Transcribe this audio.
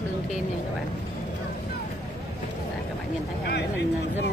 Đương kim nha các bạn. Đó, các bạn nhìn thấy không? Để mình zoom.